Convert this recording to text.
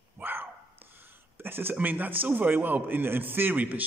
Wow. I mean, that's all very well in theory, but